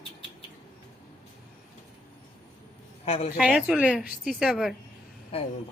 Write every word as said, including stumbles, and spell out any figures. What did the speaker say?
খায়া চলে আসছিস আবার। হ্যাঁ।